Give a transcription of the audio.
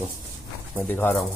मैं दिखा रहा हूँ।